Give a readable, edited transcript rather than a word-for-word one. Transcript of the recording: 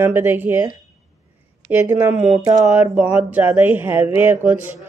यहाँ पे देखिए ये कितना मोटा और बहुत ज्यादा ही हैवी है कुछ।